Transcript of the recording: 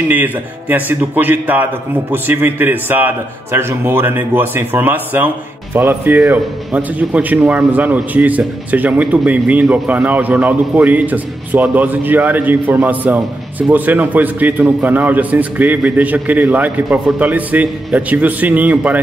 Chinesa tenha sido cogitada como possível interessada, Sérgio Moura negou essa informação. Fala, fiel! Antes de continuarmos a notícia, seja muito bem-vindo ao canal Jornal do Corinthians, sua dose diária de informação. Se você não for inscrito no canal, já se inscreva e deixa aquele like para fortalecer e ative o sininho para